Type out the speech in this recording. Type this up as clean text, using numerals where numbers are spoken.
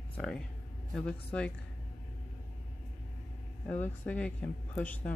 Sorry. It looks like I can push them.